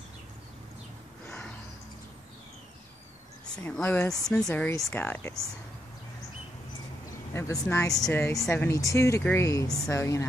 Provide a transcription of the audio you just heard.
St. Louis, Missouri skies. It was nice today, 72 degrees, so, you know.